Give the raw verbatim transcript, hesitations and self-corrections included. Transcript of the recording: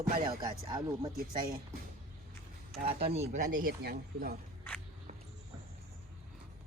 มาแล้วก็จะเอารูปมาติดใส่ แต่ว่าตอนนี้บ่ทันได้เฮ็ดหยังพี่น้อง